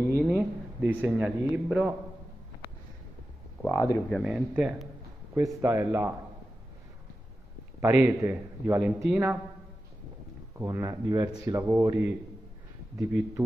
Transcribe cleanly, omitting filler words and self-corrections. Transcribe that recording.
Dei segnalibro, quadri ovviamente. Questa è la parete di Valentina con diversi lavori di pittura.